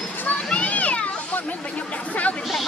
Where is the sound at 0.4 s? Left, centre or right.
Left.